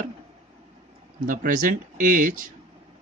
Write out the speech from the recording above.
The present age.